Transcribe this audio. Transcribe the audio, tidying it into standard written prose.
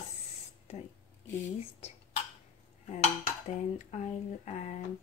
The yeast, and then I'll add.